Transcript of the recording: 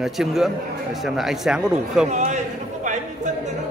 Chiêm ngưỡng để xem là ánh sáng có đủ không.